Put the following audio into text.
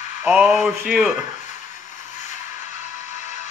Oh shoot.